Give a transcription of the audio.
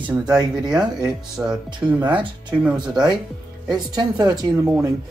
In a day video, it's Twomad, 2 meals a day. It's 10:30 in the morning.